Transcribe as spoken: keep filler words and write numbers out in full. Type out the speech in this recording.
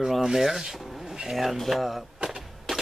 On there, and uh,